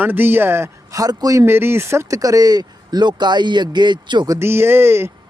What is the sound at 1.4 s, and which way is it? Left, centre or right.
Speech, right.